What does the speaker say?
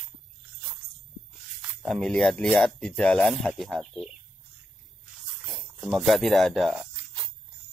Kami lihat-lihat di jalan, hati-hati. Semoga tidak ada.